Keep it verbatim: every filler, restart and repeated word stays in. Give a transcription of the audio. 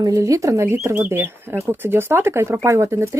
мілілітра на літр води. Е, Кокцидіостатика, і пропаювати не три.